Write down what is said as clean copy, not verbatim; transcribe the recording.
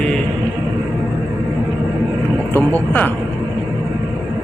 Tumbok-tumbok na.